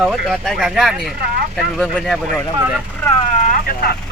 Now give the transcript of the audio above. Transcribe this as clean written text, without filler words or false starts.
ว่าจอดใต้ข้างทางนี่กันไปเบิ่งเพิ่นแน่เพิ่นโน่นนำบ่ได้ ครับจะตัด